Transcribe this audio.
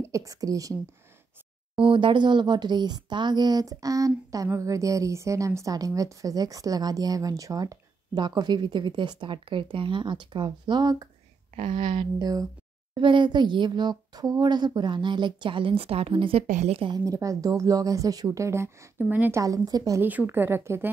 Excretion. So that is all about today's targets and timer कर दिया reset. I am starting with physics, लगा दिया है one shot. Black coffee पीते पीते स्टार्ट करते हैं आज का व्लॉग। एंड पहले तो ये व्लॉग थोड़ा सा पुराना है, like challenge start होने से पहले का है। मेरे पास दो व्लॉग ऐसे शूटेड हैं जो मैंने चैलेंज से पहले ही शूट कर रखे थे।